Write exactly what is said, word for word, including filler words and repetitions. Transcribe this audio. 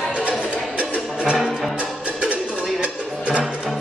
Can you believe it?